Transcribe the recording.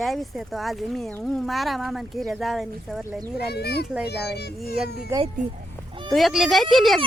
આવી છે તો આજે મેં હું મારા મામાને ઘેરે જવાની છે, એટલે નિરાલી મીઠ લઈ જવાની. એ એક દી ગઈ હતી, તું એકલી ગઈ હતી ને એક?